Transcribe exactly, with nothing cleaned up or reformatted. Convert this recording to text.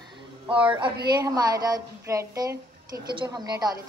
और अब ये हमारा ब्रेड है, ठीक है, जो हमने डाली थी।